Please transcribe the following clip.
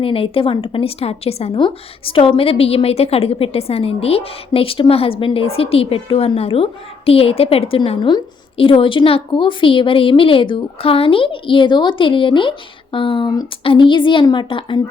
నేనైతే వంట పని స్టార్ట్ చేశాను. స్టవ్ మీద బియ్యం అయితే కడిగి పెట్టేశానండి. నెక్స్ట్ మా హస్బెండ్ వేసి టీ పెట్టు అన్నారు. టీ అయితే పెడుతున్నాను. ఈరోజు నాకు ఫీవర్ ఏమీ లేదు, కానీ ఏదో తెలియని అనీజీ అనమాట. అంటే.